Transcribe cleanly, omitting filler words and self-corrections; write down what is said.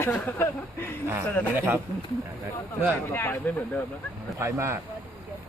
นี่นะครับ เมื่อ ต่อไปไม่เหมือนเดิมแล้ว ไฟมาก